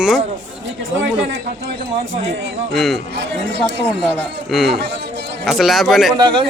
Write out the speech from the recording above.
రెండు పక్కలు ఉండాలా? అసలు లేకపోయినా.